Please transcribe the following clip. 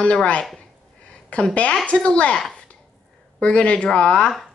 On the right. Come back to the left. We're going to draw